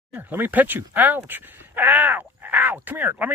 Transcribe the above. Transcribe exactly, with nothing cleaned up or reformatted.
Here, let me pet you. Ouch. Ow. Ow. Come here. Let me.